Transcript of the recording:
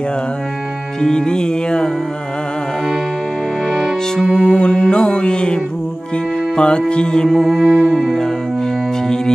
আয়, ফিরে আয়। শূন্য এ বুকে পাখি মোরা ফিরে।